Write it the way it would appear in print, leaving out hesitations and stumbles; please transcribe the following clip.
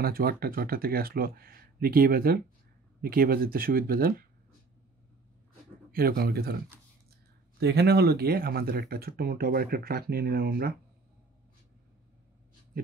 চৌহাট্টা, চৌহাট্টা থেকে আসলো রিকাবীবাজার, রিকাই বাজার থেকে সুবিদ বাজার, এরকম আর কি ধরেন। তো এখানে হলো গিয়ে আমাদের একটা ছোট্ট মোটো আবার একটা ট্রাক নিয়ে নিলাম আমরা।